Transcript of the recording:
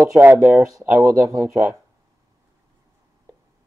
Try, Bears. I will definitely try.